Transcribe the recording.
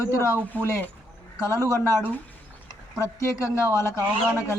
జ్యోతిరావు పూలే కలలు కన్నాడు. ప్రత్యేకంగా వాళ్ళకు అవగాహన.